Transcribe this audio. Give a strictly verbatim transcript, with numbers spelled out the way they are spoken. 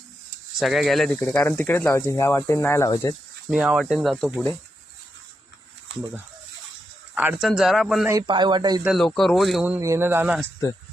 सगळ्या गेल्या तिकडे, कारण तिकडेच लावायचे, ह्या वाटेने नाही लावायचे. मी ह्या वाटेने जातो पुढे. बघा, अडचण जरा पण नाही. पाय वाटा इथं लोक रोज येऊन येणं जाणं असतं.